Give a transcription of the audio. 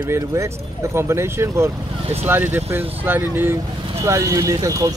It really works, the combination, but it's slightly different, slightly new, slightly unique and cultural.